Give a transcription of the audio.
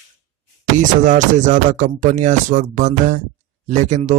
30,000 से ज़्यादा कंपनियां इस वक्त बंद हैं। लेकिन।